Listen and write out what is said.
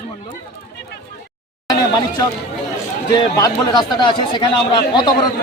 এখানে মানিকচক যে বাঁধ বলে রাস্তাটা আছে, সেখানে আমরা পথ অবরোধ।